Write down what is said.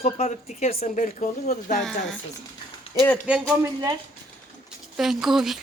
Koparıp dikersen belki olur, o da daha cansız. Evet, bengomiller. Ben.